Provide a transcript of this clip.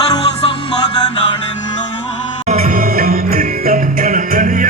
സർവസമ്മതനാണെന്നോ. ചിത്തപ്പണ.